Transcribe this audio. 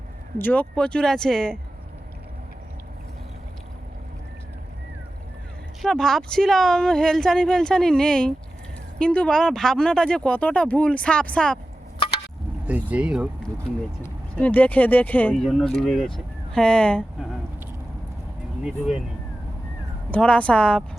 Joke প্রচুর আছে। না, ভাবছিলাম হেলচানি ফেলচানি নেই, কিন্তু আমার ভাবনাটা যে কতটা ভুল। সাপ সাপ। তো যেই হোক ঢুকে গেছে। তুমি দেখে দেখে। ওই জন্য ডুবে গেছে। হ্যাঁ। হ্যাঁ, এমনি ডুবে নেই। ধরা সাপ।